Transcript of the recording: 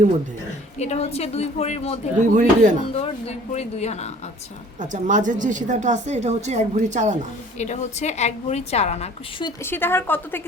মধ্যে। এটা হচ্ছে 2 ভরির মধ্যে। 2 ভরি 2 আনা। সুন্দর, 2 ভরি 2 আনা। আচ্ছা। আচ্ছা, মাঝের যে সীতাটা আছে এটা হচ্ছে 1 ভরি 4 আনা। এটা হচ্ছে 1 ভরি 4 আনা। সীতাহার কত থেকে